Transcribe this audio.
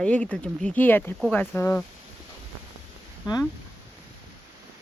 애기들 좀 먹여야 데리고 가서. 응?